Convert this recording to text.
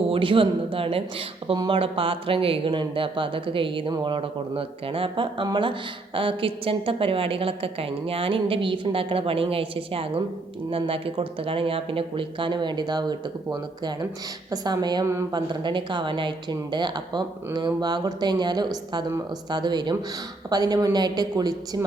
ഓടി വന്നതാണ്. അപ്പം ഉമ്മ അവിടെ പാത്രം കഴുകണുണ്ട്. അപ്പോൾ അതൊക്കെ കഴുകിയത് മോളവിടെ കൊണ്ടുവന്ന് വെക്കുകയാണ്. അപ്പം നമ്മളെ കിച്ചണത്തെ പരിപാടികളൊക്കെ കഴിഞ്ഞ് ഞാൻ എന്റെ ബീഫ് ഉണ്ടാക്കുന്ന പണിയും കഴിച്ച് അങ്ങും നന്നാക്കി കൊടുത്തതാണ്. ഞാൻ പിന്നെ കുളിക്കാൻ വേണ്ടി ഇതാ വീട്ടിലേക്ക് പോയി നിൽക്കുകയാണ്. അപ്പോൾ സമയം 12 മണിയൊക്കെ ആവാനായിട്ടുണ്ട്. അപ്പോൾ ബാങ്ക് കൊടുത്തു കഴിഞ്ഞാൽ ഉസ്താദ് വരും. അപ്പോൾ അതിന്റെ മുന്നായിട്ട് കുളിച്ച്.